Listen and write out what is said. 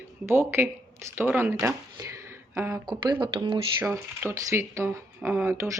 Боки, сторони, да? Купила, тому що тут світло дуже.